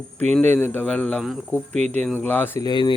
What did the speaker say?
കുപ്പി ഉണ്ടായിരുന്നിട്ട് വെള്ളം കുപ്പിയിട്ടായിരുന്നു ഗ്ലാസ്സിലായിരുന്നു.